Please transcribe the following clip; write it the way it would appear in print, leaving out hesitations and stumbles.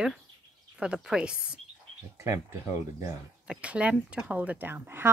For the press. The clamp to hold it down. The clamp to hold it down. How